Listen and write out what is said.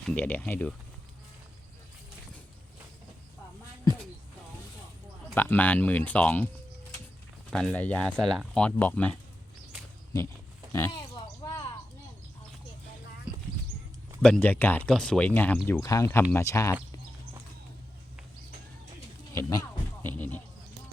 เดี๋ยวให้ดู ประมาณ 12,000ภรรยาสละออสบอกมา นี่นะ แม่บอกว่าเนี่ยเอาเก็บไปล้าง บรรยากาศก็สวยงามอยู่ข้างธรรมชาติ เห็นไหมนี่นี่นี่